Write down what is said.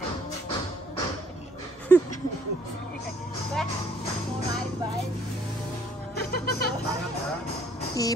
Mulai baik.